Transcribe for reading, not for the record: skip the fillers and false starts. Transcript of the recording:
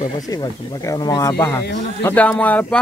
Pues sí, ¿para qué no van a dar paja? No te vamos a dar paja.